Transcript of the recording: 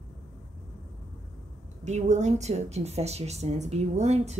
Be willing to confess your sins. Be willing to